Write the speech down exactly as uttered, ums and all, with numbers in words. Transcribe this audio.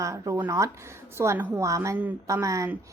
รูน็อต ส่วนหัวมันประมาณ